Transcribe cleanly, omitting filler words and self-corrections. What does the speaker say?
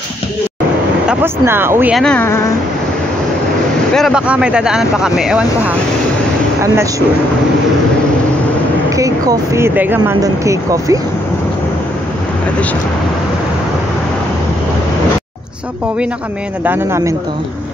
Tapos na, uwi na. Pero baka may dadaanan pa kami. Ewan ko ha. I'm not sure. Cake Coffee. Dega Mandon Cake Coffee. Ito siya. So, pauwi na kami. Nadaanan namin to.